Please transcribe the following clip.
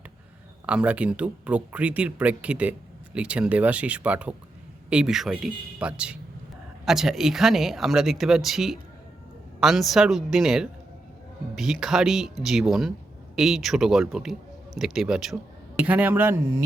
আমরা কিন্তু প্রকৃতির প্রেক্ষিতে, লিখছেন দেবাশিস পাঠক, এই বিষয়টি পাচ্ছি। আচ্ছা, এখানে আমরা দেখতে পাচ্ছি আনসার উদ্দিনের ভিখারি জীবন, এই ছোট গল্পটি দেখতেই পাচ্ছ। এখানে আমরা।